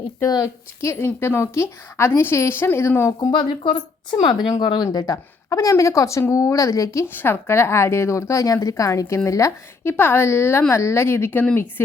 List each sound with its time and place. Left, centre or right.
0.3 s a woman's voice: left
3.3 s speech: left
4.6 s a woman's voice: left
7.0 s a woman's voice: left
10.0 s a woman's voice: left